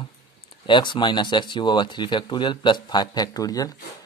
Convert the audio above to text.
X minus x cube over 3 factorial plus 5 factorial।